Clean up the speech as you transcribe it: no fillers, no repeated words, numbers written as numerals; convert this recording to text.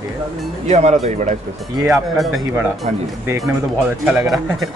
ये हमारा दही बड़ा स्पेशल। ये आपका दही बड़ा। हाँ जी। देखने में तो बहुत अच्छा लग रहा है।